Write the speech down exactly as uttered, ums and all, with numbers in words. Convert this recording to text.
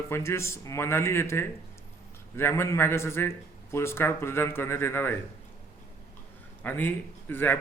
पंचवीस मनाली येथे Ramon Magsaysay पुरस्कार प्रदान करण्यात येणार आहे. आणि रॅ.